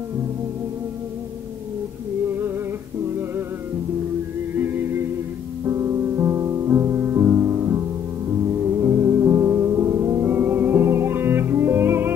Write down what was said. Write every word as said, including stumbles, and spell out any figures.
Tu es flétrie. Pour toi.